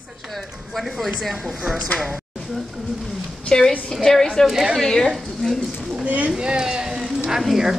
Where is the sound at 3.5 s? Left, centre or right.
Centre.